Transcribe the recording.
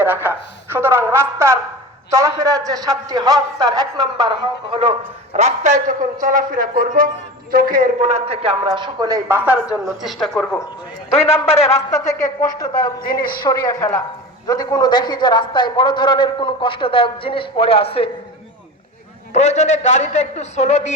রাখা। সুতরাং রাস্তার চলাফেরার যে সাতটি হক, তার এক নম্বর হক হলো রাস্তায় যখন চলাফেরা করব চোখের গোনা থেকে আমরা সকলেই বাঁচার জন্য চেষ্টা করব। দুই নম্বরে রাস্তা থেকে কষ্টদায়ক জিনিস সরিয়ে ফেলা। যদি কোনো দেখি যে রাস্তায় বড় ধরনের কোনো কষ্টদায়ক জিনিস পড়ে আছে, প্রয়োজনে গাড়িটা একটু স্লো দিয়ে।